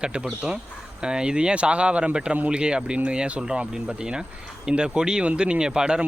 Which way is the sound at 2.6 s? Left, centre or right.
Centre.